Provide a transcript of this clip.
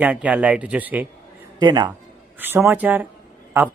ક્યાં ક્યાં લાઇટ જશે તેના સમાચાર.